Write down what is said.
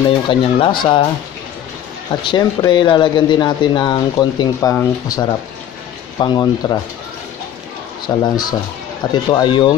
Na yung kanyang lasa. At syempre, lalagyan din natin ng konting pang pasarap, pangontra sa lansa. At ito ay yung